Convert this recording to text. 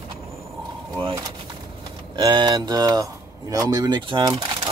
Right. And, you know, maybe next time.